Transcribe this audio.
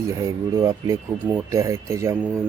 आहे. व्हिडिओ आपले खूप मोठे आहेत, त्याच्यामुळं.